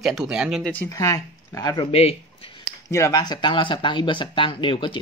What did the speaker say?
Chẹn thụ thể angiotensin 2 là ARB, như là valsartan, losartan, irbesartan đều có chỉ.